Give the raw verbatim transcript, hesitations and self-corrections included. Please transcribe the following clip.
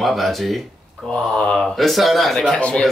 My bad, G. Wow. Let's turn out for that one.